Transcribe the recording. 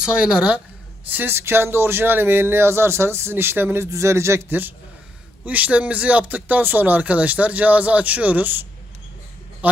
Sayılara siz kendi orijinal e-mailini yazarsanız sizin işleminiz düzelecektir. Bu işlemimizi yaptıktan sonra arkadaşlar, cihazı açıyoruz.